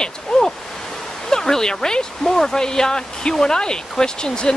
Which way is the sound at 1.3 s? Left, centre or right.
Centre.